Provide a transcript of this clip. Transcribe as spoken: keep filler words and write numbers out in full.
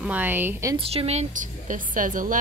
My instrument, this says eleven.